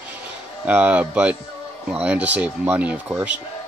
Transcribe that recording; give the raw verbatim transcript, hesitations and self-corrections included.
Uh, but, well, and to save money, of course.